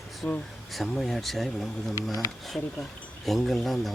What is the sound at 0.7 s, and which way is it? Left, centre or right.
Speech, centre.